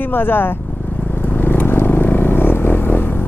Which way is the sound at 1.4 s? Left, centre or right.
Left.